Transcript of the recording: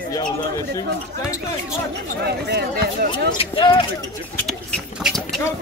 Y'all was out there shooting? Same thing.